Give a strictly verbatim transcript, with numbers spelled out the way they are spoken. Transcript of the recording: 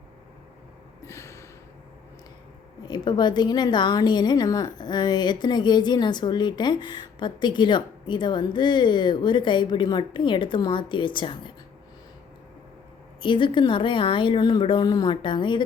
இப்போ பார்த்திங்கன்னா இந்த ஆனியனை நம்ம எத்தனை கேஜி நான் சொல்லிட்டேன், பத்து கிலோ. இதை வந்து ஒரு கைப்பிடி மட்டும் எடுத்து மாற்றி வச்சாங்க. இதுக்கு நிறைய ஆயில் ஒன்றும் விட ஒன்றும் மாட்டாங்க. இது.